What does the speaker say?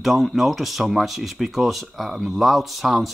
Don't notice so much is because loud sounds